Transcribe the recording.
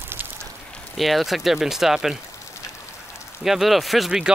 Yeah, it looks like they've been stopping. We got a little frisbee golf.